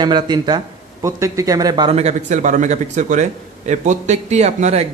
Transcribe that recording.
Camera তিনটা, প্রত্যেকটি ক্যামেরায় 12 মেগাপিক্সেল 12 মেগাপিক্সেল করে। প্রত্যেকটি আপনার।